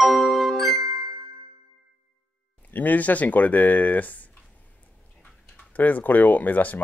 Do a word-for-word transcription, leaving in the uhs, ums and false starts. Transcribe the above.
イメージ写真これです。とりあえずこれを目指します。